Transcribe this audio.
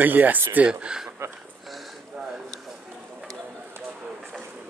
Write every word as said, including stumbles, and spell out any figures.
Yes, 对。